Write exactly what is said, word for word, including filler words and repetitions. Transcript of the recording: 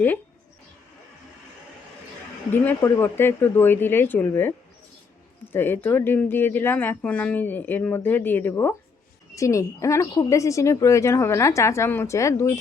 ডিমের পরিবর্তে একটু দই দিলেই চলবে। তো এই তো ডিম দিয়ে দিলাম। এখন আমি এর মধ্যে দিয়ে দেব চিনি। এখানে খুব বেশি চিনির প্রয়োজন হবে না, চা চামচে দুই।